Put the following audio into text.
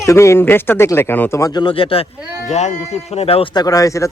তুমি ইনভেস্টটা দেখলে কেন? তোমার জন্য যে একটা গ্র্যান্ড রিসেপশনের ব্যবস্থা করা হয়েছে, এটা।